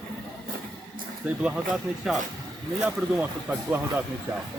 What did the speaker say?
Цей благодатний час. Не я придумав, що так благодатний час.